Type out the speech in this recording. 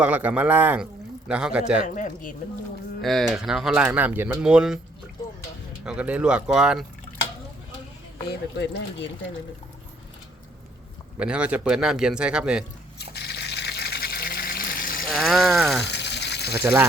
วกแล้วก็มาล้าง แล้วเราก็จะ ล้างน้ำเย็นมันมุน เออขณะเขาล้างน้ำเย็นมันมุนเราก็ได้ลวกก่อน เอไปเปิดน้ำเย็นใช่ไหมลูก บัดนี้เราก็จะเปิดน้ำเย็นใส่ครับเนี่ย เราก็จะล้าง